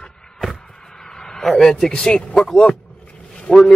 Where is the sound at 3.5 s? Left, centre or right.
Left.